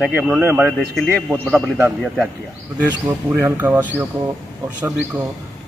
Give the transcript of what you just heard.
कि उन्होंने हमारे देश के लिए बहुत बड़ा बलिदान दिया, त्याग किया। प्रदेश को, पूरे हल्का वासियों को और सभी को।